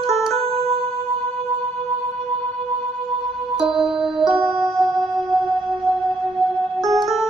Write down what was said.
(no speech)